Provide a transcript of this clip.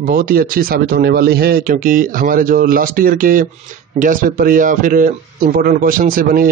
बहुत ही अच्छी साबित होने वाली है, क्योंकि हमारे जो लास्ट ईयर के गैस पेपर या फिर इम्पोर्टेंट क्वेश्चन से बनी।